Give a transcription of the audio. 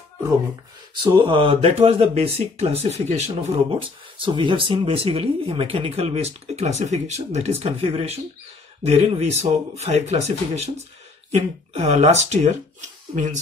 robot. So that was the basic classification of robots. So we have seen basically a mechanical based classification, that is configuration. Therein we saw five classifications. In last year, means